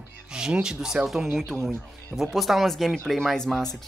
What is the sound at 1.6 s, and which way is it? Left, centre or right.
Speech, right.